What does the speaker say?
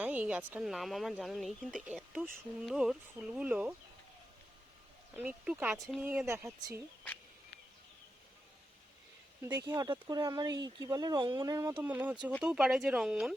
এই গাছটার নাম আমার জানা নেই, কিন্তু এত সুন্দর ফুলগুলো। আমি একটু কাছে নিয়ে গিয়ে দেখাচ্ছি। দেখি হঠাৎ করে আমার এই কি বলে রঙ্গনের মতো মনে হচ্ছে, হতেও পারে যে রঙ্গন।